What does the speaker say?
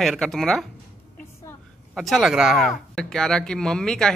Hair cut तुम्हारा अच्छा लग रहा है। क्यारा की मम्मी का।